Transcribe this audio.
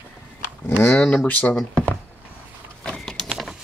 And number 7.